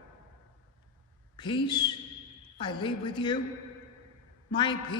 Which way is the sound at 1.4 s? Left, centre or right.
Centre.